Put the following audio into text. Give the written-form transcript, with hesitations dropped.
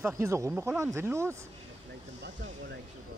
Einfach hier so rumrollern, sinnlos? Vielleicht im Wasser roller ich sogar.